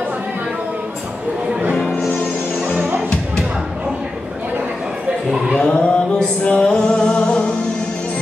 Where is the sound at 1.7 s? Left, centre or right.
Left.